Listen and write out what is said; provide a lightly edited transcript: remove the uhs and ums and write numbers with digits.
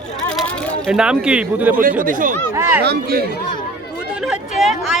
এর নাম কি পুতুলের প্রতিশোধ? নাম কি? পুতুল হচ্ছে।